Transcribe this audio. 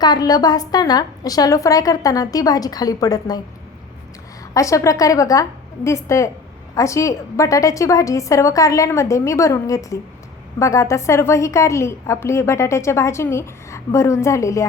कारलं भाजताना, shallow fry करताना ती भाजी खाली पडत नाही. अशा प्रकारे बघा दिसतंय. अशी बटाट्याची भाजी सर्व कारल्यांमध्ये मी भरून घेतली. बघा आता सर्व ही कारली आपली बटाट्याच्या भाजीनी भरून झालेली आहे.